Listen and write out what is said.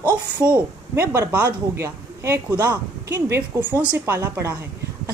ओफो, मैं बर्बाद हो गया। हे खुदा, किन बेवकूफ़ों से पाला पड़ा है।